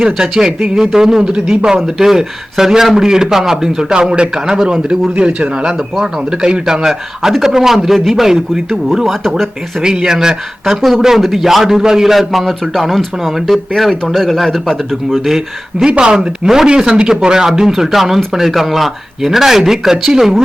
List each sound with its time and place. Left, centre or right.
0.0 s speech: centre
5.2 s speech: right
9.0 s speech: centre
9.8 s speech: centre
10.7 s speech: centre
12.1 s speech: centre
15.2 s speech: centre
15.9 s speech: right
16.4 s speech: centre